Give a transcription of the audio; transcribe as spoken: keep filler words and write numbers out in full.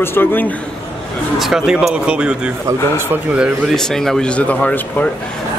We're struggling. Just gotta think about what Kobe would do. Falcon's fucking with everybody, saying that we just did the hardest part.